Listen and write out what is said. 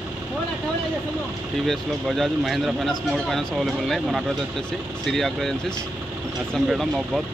టీవీఎస్లో Bajaj, Mahindra finance, మూడు finance available ఉన్నాయి. మన అడ్రస్ వచ్చేసి సిరి అగ్రో ఏజెన్సీస్, నర్సంపేట, మహబూబాబాద్.